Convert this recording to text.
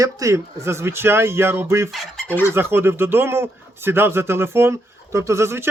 Рецепти зазвичай я робив, коли заходив додому, сідав за телефон. Тобто зазвичай.